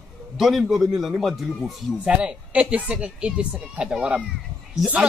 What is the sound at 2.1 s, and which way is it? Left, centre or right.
A man's voice, centre.